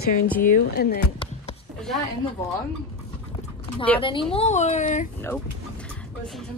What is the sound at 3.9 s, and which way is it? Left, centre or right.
Speech, centre.